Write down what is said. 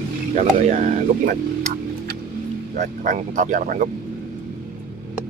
Rồi mọi người rút cho mình. Rồi các bạn thọt vào các bạn rút.